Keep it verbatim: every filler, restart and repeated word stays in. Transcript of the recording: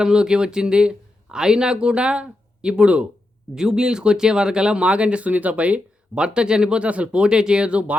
లోకి వచ్చింది. అయినా కూడా ఇప్పుడు జూబ్లీహిల్స్కి వచ్చే వరకల్లా మాగంటి సునీతపై భర్త చనిపోతే అసలు పోటీ చేయొద్దు.